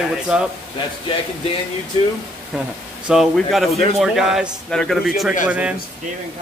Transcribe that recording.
What's up? That's Jack and Dan, you too. So we've got a few more guys that are going to be trickling in.